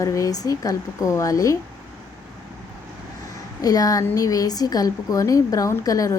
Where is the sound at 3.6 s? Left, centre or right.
Left.